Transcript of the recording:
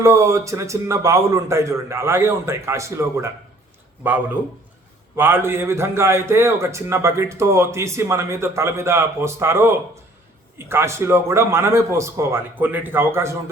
చిన్న చిన్న బావులు ఉంటాయి చూడండి, అలాగే ఉంటాయి కాశీలో కూడా బావులు. వాళ్ళు ఏ విధంగా అయితే ఒక చిన్న బకెట్తో తీసి మన మీద తల మీద పోస్తారో, ఈ కాశీలో కూడా మనమే పోసుకోవాలి. కొన్నిటికి అవకాశం ఉంటుంది.